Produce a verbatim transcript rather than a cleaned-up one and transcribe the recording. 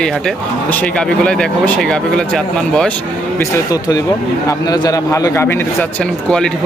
এই হাটে। তো সেই গাবিগুলাই দেখাবো, সেই গাবিগুলোর জাতমান, বয়স বিস্তারিত তথ্য দিব। আপনারা যারা ভালো গাভী নিতে চাচ্ছেন, কোয়ালিটি।